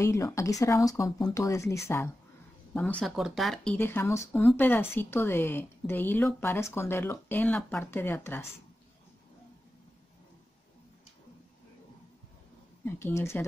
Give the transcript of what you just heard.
Hilo. Aquí cerramos con punto deslizado. Vamos a cortar y dejamos un pedacito de hilo para esconderlo en la parte de atrás. Aquí en el centro.